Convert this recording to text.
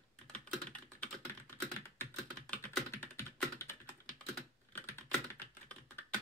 (no speech)